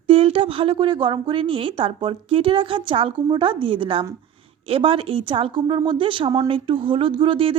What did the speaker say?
তেলটা ভালো করে গরম করে নিয়েই তারপর কেটে রাখা চাল কুমড়োটা দিয়ে দিলাম। এবার এই চাল কুমড়োর মধ্যে সামান্য একটু হলুদ গুঁড়ো দিয়ে।